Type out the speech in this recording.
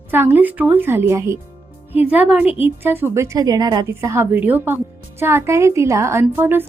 चांगलीच ट्रोल झाली आहे. हिजाब आणि ईदच्या शुभेच्छा देणारा तिचा हा व्हिडिओ पाहून चाहत्याने तिला अनफॉलोच.